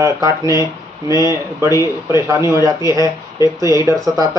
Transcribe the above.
काटने में बड़ी परेशानी हो जाती है। एक तो यही डर सताता।